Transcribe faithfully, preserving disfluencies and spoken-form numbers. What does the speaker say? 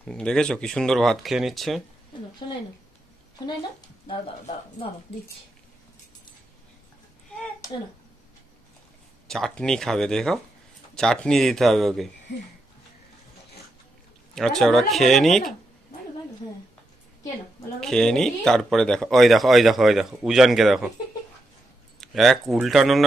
দেখেছো কি সুন্দর ভাত খেয়ে নিচ্ছে। শোনাই না, শোনাই না, দাও দাও দাও দাও, দিচ্ছি। চাটনি খাবে, দেখো চাটনি দিতে হবে ওকে। আচ্ছা ওরা খেয়ে নিক, খেয়ে নিক, তারপরে দেখো। ওই দেখো ওই দেখো ওই দেখো উজানকে দেখো, এক উল্টানো না।